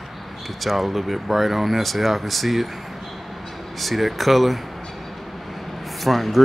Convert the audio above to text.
Get y'all a little bit brighter on that so y'all can see it. See that color? Front grille.